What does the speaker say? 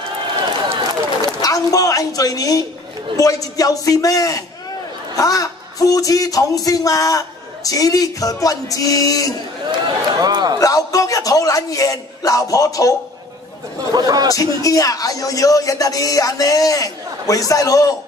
翁某爱做年，袂一条心的，啊，夫妻同心嘛，其利可断金。老公要投蓝眼，老婆投亲囝，哎呦呦，原来你按呢，袂使咯。